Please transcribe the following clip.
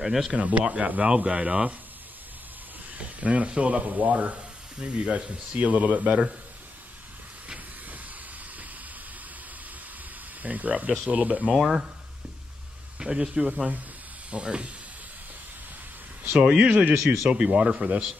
I'm just going to block that valve guide off. And I'm going to fill it up with water. Maybe you guys can see a little bit better. Crank her up just a little bit more. I just do with my, oh, there it is. So I usually just use soapy water for this.